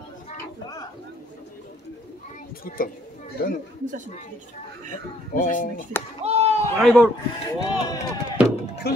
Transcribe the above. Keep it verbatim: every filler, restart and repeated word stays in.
作ったの。誰の？武蔵の木できた。ああ。はい、ボール。